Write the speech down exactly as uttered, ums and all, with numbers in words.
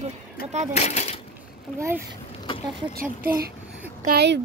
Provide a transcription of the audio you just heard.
बता देना। गाइस फटाफट चलते हैं गाइस।